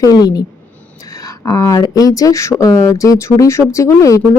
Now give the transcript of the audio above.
ফেলিনি। আর এই যে ঝুড়ি সবজিগুলো, এগুলো।